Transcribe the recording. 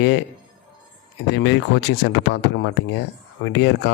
இதேமாரி coaching centre பார்த்துருக்க மாட்டீங்க. விடியற்.